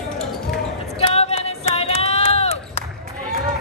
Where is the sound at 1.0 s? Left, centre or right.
Centre.